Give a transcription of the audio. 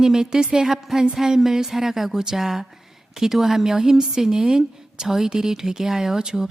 하나님의 뜻에 합한 삶을 살아가고자 기도하며 힘쓰는 저희들이 되게 하여 주옵소서.